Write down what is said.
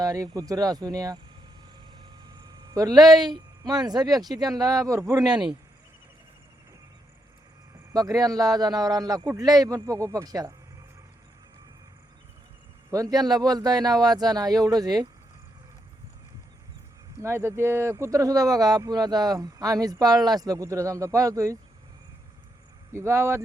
अरे कुत्रं असून या, पर लय माणसापेक्षा त्यांना भरपूर ज्ञान आहे. बकऱ्यांना, जनावरांना, कुठल्याही पण पक्षाला. पण त्यांना बोलताय ना, वाचा ना, एवढंच आहे. नाही तर ते कुत्रंसुद्धा बघा, आपण आता आम्हीच पाळलं असलं कुत्रं, समजा पाळतोय की गावात.